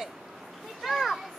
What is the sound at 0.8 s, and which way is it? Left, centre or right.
Children playing, centre.